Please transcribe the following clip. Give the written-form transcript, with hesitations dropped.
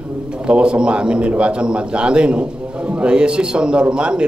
तबसम्म हामी निर्वाचनमा जाँदैनौँ र यसै सन्दर्भमा।